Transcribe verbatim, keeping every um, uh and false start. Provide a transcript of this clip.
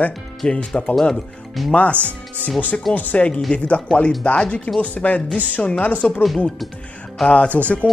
Que a gente está falando, mas se você consegue, devido à qualidade que você vai adicionar ao seu produto, ah, se você